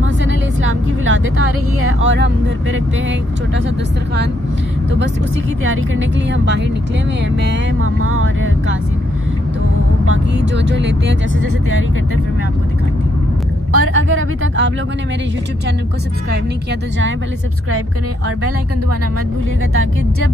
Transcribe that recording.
हसन अलैहिस्सलाम की विलादत आ रही है और हम घर पे रखते हैं एक छोटा सा दस्तरखान, तो बस उसी की तैयारी करने के लिए हम बाहर निकले हुए हैं, मैं, मामा और काजिम। तो बाकी जो जो लेते हैं, जैसे जैसे तैयारी करते हैं फिर मैं आपको दिखाती हूँ। और अगर अभी तक आप लोगों ने मेरे YouTube channel को सब्सक्राइब नहीं किया तो जाएं पहले सब्सक्राइब करें और बेल आइकन दबाना मत भूलिएगा, ताकि जब